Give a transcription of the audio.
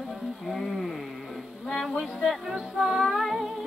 Then we sit and sigh.